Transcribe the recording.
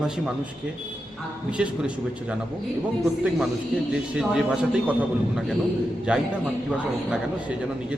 ভাষী মানুষকে বিশেষ করে শুভেচ্ছা জানাবো এবং প্রত্যেক মানুষকে যে সে যে ভাষাতেই কথা বলুক না কেন, যাই তার মাতৃভাষা হোক না কেন, সে যেন নিজের।